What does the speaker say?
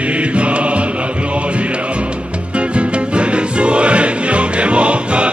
La gloria del sueño que evoca.